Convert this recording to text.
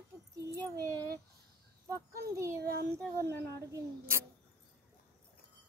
తీయవే, పక్కన తీయవే, అంతేగా నన్ను అడిగింది.